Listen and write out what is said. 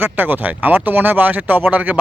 দরকারটা কোথায়? আমার তো মনে হয় বাংলাদেশের টপ অর্ডারকে।